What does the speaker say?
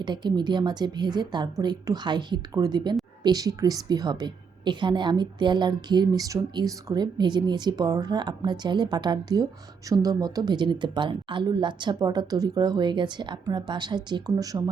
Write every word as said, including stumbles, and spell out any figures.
এটাকে মিডিয়াম আঁচে ভেজে তারপরে একটু হাই হিট করে দিবেন, বেশি ক্রিস্পি হবে। এখানে আমি তেল আর ঘির মিশ্রণ ইউজ করে ভেজে নিয়েছি পরোটা। আপনারা চাইলে বাটার দিয়েও সুন্দর মতো ভেজে নিতে পারেন। আলুর লাচ্ছা পরোটা তৈরি করা হয়ে গেছে। আপনারা বাসায় যে কোনো সময়।